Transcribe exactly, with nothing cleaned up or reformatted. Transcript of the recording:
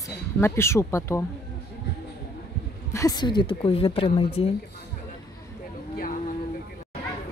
Напишу потом. Сегодня такой ветреный день.